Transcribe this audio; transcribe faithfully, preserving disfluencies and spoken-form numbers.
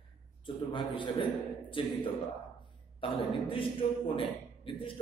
চতুর্ভাগ হিসেবে চিহ্নিত করা হয়। তাহলে নির্দিষ্ট কোণে নির্দিষ্ট।